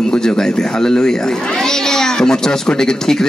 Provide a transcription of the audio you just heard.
ଯୋଗାଇବେ। Hallelujah. ତୁମ ଚର୍ଚ୍ଚକୁ ଟିକେ ଠିକରେ।